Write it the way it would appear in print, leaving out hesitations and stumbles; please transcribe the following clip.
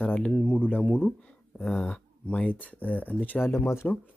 ሙሉ ለሙሉ ማየት እንችላለን ማለት ነው።